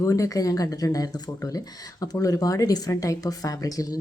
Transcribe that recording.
ഒക്കെ ഞാൻ കണ്ടിട്ടുണ്ടായിരുന്നു ഫോട്ടോയിൽ. അപ്പോൾ ഒരുപാട് different type of ഫാബ്രിക്കിൽ.